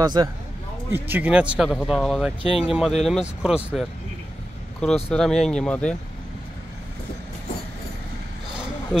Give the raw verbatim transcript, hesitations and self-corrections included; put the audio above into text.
Ikki kuna chiqadi, xudo xohlasa. Keyingi modelimiz Crossler. Crossler ham yangi model.